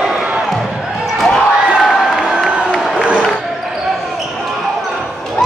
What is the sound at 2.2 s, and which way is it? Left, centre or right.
Crowd, centre.